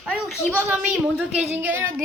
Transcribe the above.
아이고, 기바삼이 먼저 깨진 게 아니라.